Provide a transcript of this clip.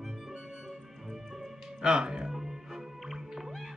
Ah, yeah.